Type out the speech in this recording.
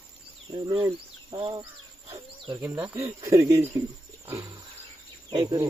కొరికిందా? కొరికేసింది.